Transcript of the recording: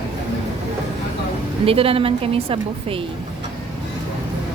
Dito na naman kami sa buffet.